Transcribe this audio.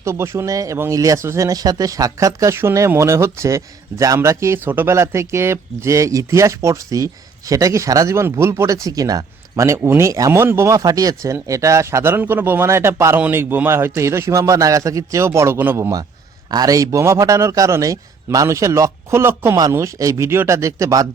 বক্তব্য শুনে এবং ইলিয়াস হোসেনের সাথে সাক্ষাৎকার শুনে মনে হচ্ছে যে আমরা কি ছোটবেলা থেকে যে ইতিহাস পড়ছি সেটা কি সারা জীবন ভুল পড়েছি কিনা। মানে উনি এমন বোমা ফাটিয়েছেন, এটা সাধারণ কোনো বোমা না, এটা পারমাণবিক বোমা, হয়তো হিরোশিমা বা নাগাসাকির চেয়েও বড় কোনো বোমা। আর এই বোমা ফাটানোর কারণেই মানুষের লক্ষ লক্ষ মানুষ এই ভিডিওটা দেখতে বাধ্য।